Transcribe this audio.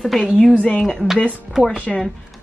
Using this portion.